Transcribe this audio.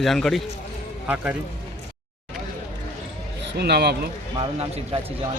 જાણ કરી? હા, કરી. શું નામ આપનું? મારું નામ સિદ્ધરાજસિંહ જવાન.